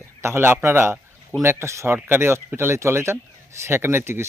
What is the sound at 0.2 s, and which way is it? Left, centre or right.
Speech, right.